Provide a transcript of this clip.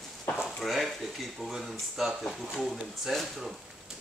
Проект, який повинен стати духовним центром.